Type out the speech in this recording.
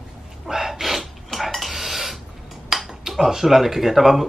ဆူလၢန့ၣ် ကကဲတၢ်ဘၣ်မုာ်.